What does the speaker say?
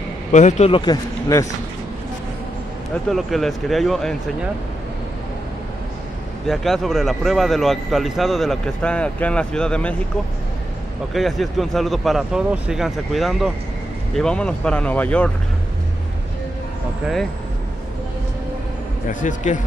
Pues esto es lo que les quería yo enseñar de acá sobre la prueba de lo actualizado de lo que está acá en la Ciudad de México. Ok, así es que un saludo para todos, síganse cuidando y vámonos para Nueva York. Ok, así es que.